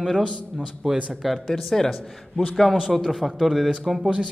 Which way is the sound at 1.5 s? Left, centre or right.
Centre.